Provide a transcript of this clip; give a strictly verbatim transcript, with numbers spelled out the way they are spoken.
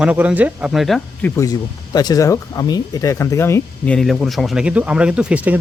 মনে করেন যে আপনার এটা ট্রিপ হয়ে যাব। তো আচ্ছা, যাই হোক, আমি এটা এখান থেকে আমি নিয়ে নিলাম, কোনো সমস্যা নেই। কিন্তু আমরা কিন্তু ফেসটা কিন্তু।